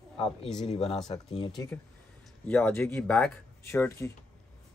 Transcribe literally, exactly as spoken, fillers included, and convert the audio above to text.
आप इजीली बना सकती हैं, ठीक है। यह आ जाएगी बैक शर्ट की।